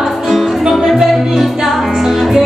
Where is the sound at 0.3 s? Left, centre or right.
Centre.